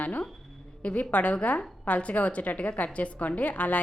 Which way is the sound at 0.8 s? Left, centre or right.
Left.